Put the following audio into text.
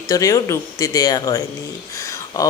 ভিতরেও ঢুকতে দেয়া হয়নি।